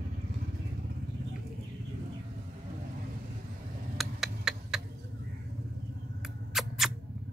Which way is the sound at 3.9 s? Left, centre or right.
Centre.